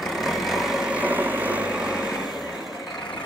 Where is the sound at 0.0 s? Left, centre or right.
Centre.